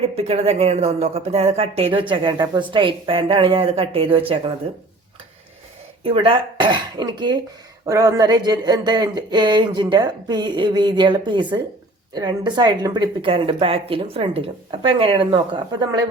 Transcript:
പിടിപ്പിക്കണത് എങ്ങനെയാണെന്ന് നോക്കാം. അപ്പോൾ ഞാൻ കട്ട് ചെയ്ത് വെച്ചേക്കാം. അപ്പോൾ സ്ട്രൈറ്റ് പാൻറ്റാണ് ഞാനിത് കട്ട് ചെയ്ത് വെച്ചേക്കണത്. ഇവിടെ എനിക്ക് ഒരു 1.5 ഇഞ്ച് എന്താ ഇഞ്ചിന്റെ വീതിയുള്ള പീസ് രണ്ട് സൈഡിലും പിടിപ്പിക്കാനുണ്ട്, ബാക്കിലും ഫ്രണ്ടിലും. അപ്പോൾ എങ്ങനെയാണെന്ന് നോക്കാം. അപ്പോൾ നമ്മൾ